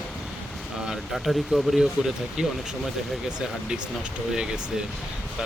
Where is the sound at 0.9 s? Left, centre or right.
Centre.